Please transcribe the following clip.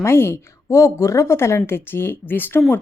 ఓ గుర్రపు తలను తెచ్చి విష్ణుమూర్తి.